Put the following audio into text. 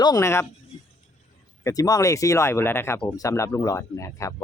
ลงนะครับ ก็สิมองเลข400หมดแล้วนะครับ ผมสำหรับลุงหลอดนะครับ